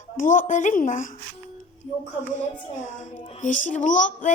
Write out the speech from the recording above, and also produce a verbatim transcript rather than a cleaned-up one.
Blok vereyim mi? Yok, kabul etme yani. Yeşil blok.